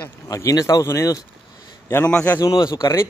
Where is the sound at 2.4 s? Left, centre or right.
Left.